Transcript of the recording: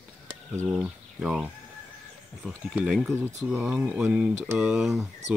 Also ja, einfach die Gelenke sozusagen. Und so.